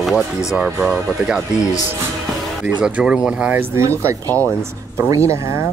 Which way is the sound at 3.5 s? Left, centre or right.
Right.